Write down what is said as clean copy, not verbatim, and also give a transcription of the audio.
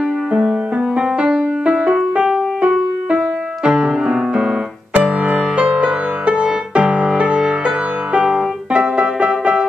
(no speech)